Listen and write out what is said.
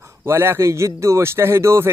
ولكن جدوا واجتهدوا في.